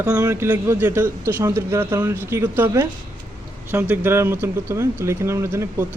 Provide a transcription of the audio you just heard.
এখন আমরা কি লিখবো যে এটা তো সামান্তরিক ধারা, তার মানে কী করতে হবে? সামান্তরিক ধারার মতন করতে হবে। তাহলে এখানে আমরা জানি প্রথম।